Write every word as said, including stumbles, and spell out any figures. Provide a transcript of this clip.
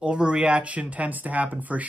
Overreaction tends to happen for